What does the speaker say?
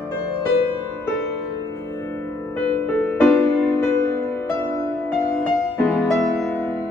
(no speech)